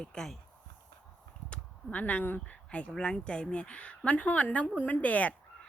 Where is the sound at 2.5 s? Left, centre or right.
Left.